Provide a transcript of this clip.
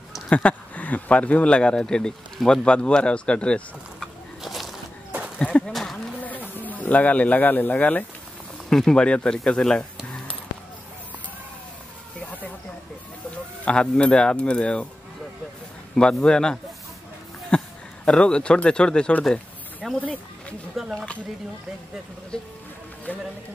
Perfume लगा रहा है टेडी, बहुत बदबू आ रहा है उसका ड्रेस। लगा ले लगा ले लगा ले, बढ़िया तरीके से लगा। हाथ में दे, हाथ में दे, बदबू है ना। रोक, छोड़ दे छोड़ दे छोड़ दे।